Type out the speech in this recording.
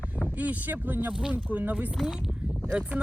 І щеплення брунькою навесні це.